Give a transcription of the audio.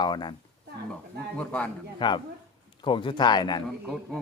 นั่น มันบอกงวดก่อนนั่น ครับ โค้งสุดท้ายนั่น โค้ง